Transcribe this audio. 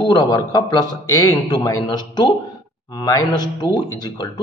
2ର ବର୍ଗ plus a into minus 2 minus 2 is equal to।